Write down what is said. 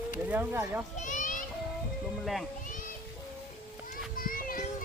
เดี๋ยวเดี๋ยวเดี๋ยว ลมมันแรง